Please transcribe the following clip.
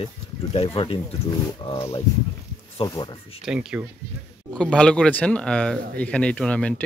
To divert into like salt water fish. Thank you. খুব ভালো করেছেন এখানে এই টুর্নামেন্টে।